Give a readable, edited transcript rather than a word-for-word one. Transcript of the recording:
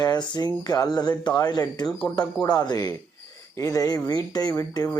Sink அல்லது டாய்லெட்டில் கொட்டக்கூடாது. இதை வீட்டை விட்டு.